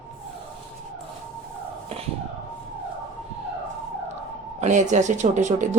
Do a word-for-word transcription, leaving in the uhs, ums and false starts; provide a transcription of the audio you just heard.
आणि याचे असे छोटे छोटे.